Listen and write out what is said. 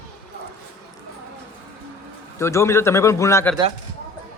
તો જો મિત્રો, તમે પણ ભૂલ ના કરતા.